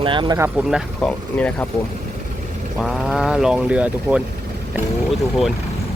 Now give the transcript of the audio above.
น้ำนะครับผมนะของนี่นะครับผม ว้าลองเรือทุกคนโอ้ทุกคน